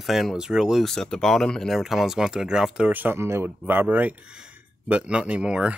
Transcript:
Fan was real loose at the bottom, and every time I was going through a drive-through or something, it would vibrate, but not anymore.